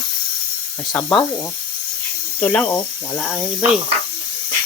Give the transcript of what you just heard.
May sabaw, oh. Ito lang, oh. Wala ang iba eh.